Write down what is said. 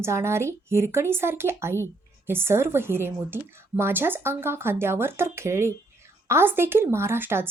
जाणारी हिरकणीसारखी आई, हे सर्व हिरे मोती माझ्याच अंगाखांद्यावर तर खेळले. आज देखील महाराष्ट्राचं.